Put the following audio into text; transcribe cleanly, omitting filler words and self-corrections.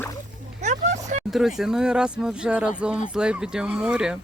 Друзі, ну і раз ми вже разом з лебедем в морі.